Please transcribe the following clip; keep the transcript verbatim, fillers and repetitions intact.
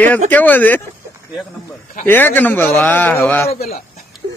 Test કેવો છે? એક નંબર, એક નંબર. વાહ વાહ.